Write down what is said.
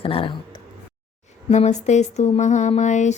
करणार आहोत. नमस्तेस्तु महामाये.